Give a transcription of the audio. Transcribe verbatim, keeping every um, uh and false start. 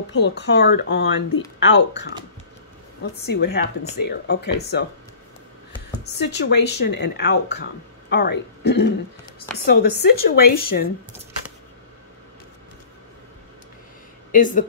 Pull a card on the outcome. Let's see what happens there. Okay, so situation and outcome. All right. So the situation is the